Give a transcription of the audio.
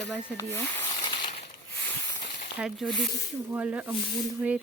ভালোবাসা দিও। আর যদি কিছু ভুল হয়ে।